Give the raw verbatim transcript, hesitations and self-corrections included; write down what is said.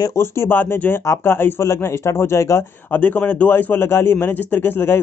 उसके बाद में जो है आपका आइस वॉल लगना स्टार्ट हो जाएगा। अब देखो मैंने दो आइस वॉल लगा ली, मैंने जिस तरीके से लगाई।